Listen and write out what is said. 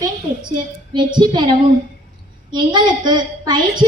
பெற்று வெற்றி பெறவும் எங்களுக்கு பயிற்சி.